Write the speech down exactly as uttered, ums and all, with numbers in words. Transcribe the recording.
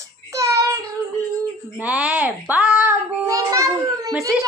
मैं बाबू, मैं।